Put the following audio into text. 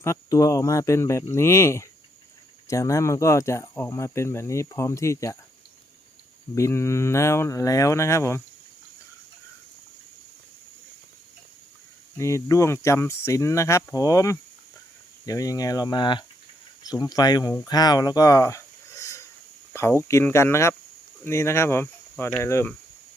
ฟักตัวออกมาเป็นแบบนี้ จากนั้นมันก็จะออกมาเป็นแบบนี้พร้อมที่จะ บินแล้วนะครับผม นี่ด้วงจำศีลนะครับผม เดี๋ยวยังไงเรามา สุมไฟหุงข้าวแล้วก็ เผากินกันนะครับ นี่นะครับผมก็ได้เริ่ม